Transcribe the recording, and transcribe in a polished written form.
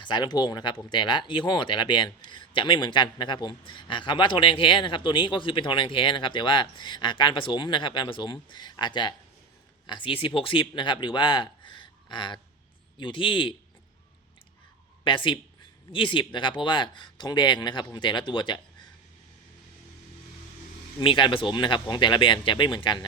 สายลำโพงนะครับผมแต่ละยี่ห้อแต่ละแบรนด์จะไม่เหมือนกันนะครับผมคำว่าทองแดงแท้นะครับตัวนี้ก็คือเป็นทองแดงแท้นะครับ แต่ว่าการผสมนะครับการผสมอาจจะ40 60นะครับหรือว่า อยู่ที่ 80 20นะครับเพราะว่าทองแดงนะครับผมแต่ละตัวจะ มีการผสมนะครับของแต่ละแบรนด์จะไม่เหมือนกัน